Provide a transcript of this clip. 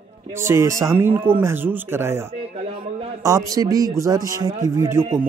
से सामीन को महजूज़ कराया। आपसे भी गुजारिश है कि वीडियो को।